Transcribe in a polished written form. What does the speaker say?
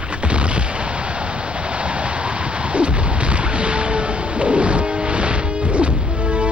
(no speech)